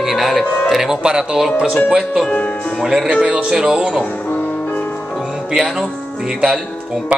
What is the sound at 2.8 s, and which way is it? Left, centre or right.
Speech, centre.